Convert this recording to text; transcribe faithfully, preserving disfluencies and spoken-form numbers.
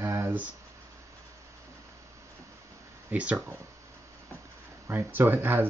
As a circle, right? So it has